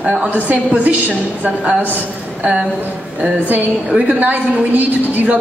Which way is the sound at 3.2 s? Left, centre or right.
Right.